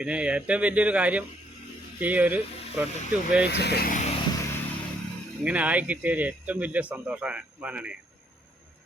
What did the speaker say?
പിന്നെ ഏറ്റവും വലിയൊരു കാര്യം, ഈ ഒരു പ്രൊഡക്റ്റ് ഉപയോഗിച്ചിട്ട് ഇങ്ങനെ ആയി കിട്ടിയത് ഏറ്റവും വലിയ സന്തോഷവാനാണ് ഞാൻ.